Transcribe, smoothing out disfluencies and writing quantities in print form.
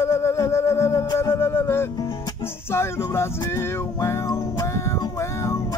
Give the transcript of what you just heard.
Saiu do Brasil.